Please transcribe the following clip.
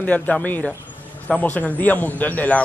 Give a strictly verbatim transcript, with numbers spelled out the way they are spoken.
De Altamira. Estamos en el Día Mundial del Agua.